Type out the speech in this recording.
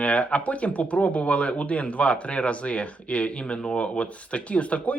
А потім попробували один, два, три рази іменно от з такою.